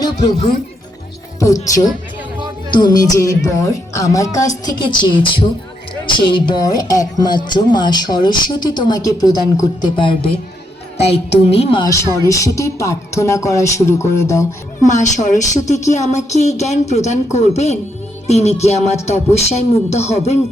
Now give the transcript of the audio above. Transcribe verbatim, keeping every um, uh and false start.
প্রভু। পুত্র, তুমি যেই বর আমার কাছ থেকে চেয়েছো, সেই বর একমাত্র মা সরস্বতী তোমাকে প্রদান করতে পারবে। তাই তুমি মা সরস্বতীর প্রার্থনা করা শুরু করে দাও। মা সরস্বতী কি আমাকে এই জ্ঞান প্রদান করবেন? তিনি কি আমার তপস্যায় মুগ্ধ হবেন?